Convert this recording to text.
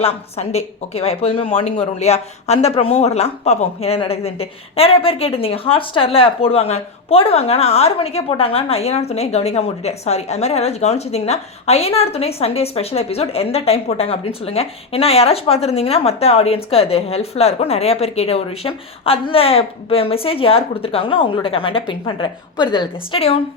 Sunday ஓகேவா? எப்போதுமே morning வரும் இல்லையா, அந்த ப்ரொமோ வரலாம். பார்ப்போம் என்ன நடக்குதுன்ட்டு. நிறைய பேர் கேட்டிருந்தீங்க ஹாட் ஸ்டாரில் போடுவாங்க போடுவாங்க. ஆனால் 6 மணிக்கே போட்டாங்களா? நான் ஐயனார் துணையை கவனிக்காம விட்டுட்டேன், சாரி. அது மாதிரி யாராச்சும் கவனிச்சிருந்தீங்கன்னா ஐயனார் துணை Sunday special episode எந்த டைம் போட்டாங்க அப்படின்னு சொல்லுங்கள். ஏன்னா யாராச்சும் பார்த்துருந்தீங்கன்னா மற்ற ஆடியன்ஸ்க்கு அது ஹெல்ப்ஃபுல்லாக இருக்கும். நிறையா பேர் கேட்ட ஒரு விஷயம். அந்த மெசேஜ் யார் கொடுத்துருக்காங்களோ அவங்களோட கமெண்ட்டை பின் பண்ணுறேன். புரிதலுக்கு ஸ்டடியோன்.